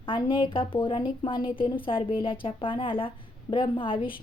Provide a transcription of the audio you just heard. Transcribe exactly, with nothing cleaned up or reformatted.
अन्य एका पौराणिक मान्यतेनुसार बेलाच्या पानाला ब्रह्मा, विष्णू.